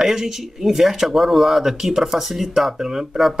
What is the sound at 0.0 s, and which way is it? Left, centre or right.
Speech, centre.